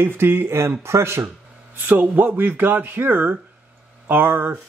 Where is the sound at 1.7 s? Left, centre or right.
Right.